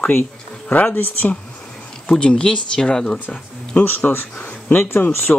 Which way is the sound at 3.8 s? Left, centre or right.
Left.